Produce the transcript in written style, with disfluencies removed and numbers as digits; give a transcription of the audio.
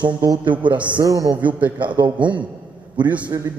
Sondou o teu coração, não viu pecado algum. Por isso ele